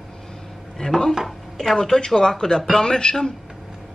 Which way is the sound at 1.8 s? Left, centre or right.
Centre.